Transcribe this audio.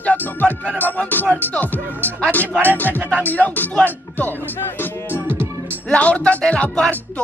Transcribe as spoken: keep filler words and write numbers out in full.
Ya tu barco no va a buen puerto. A ti parece que te ha mirado un tuerto. La horta te la parto.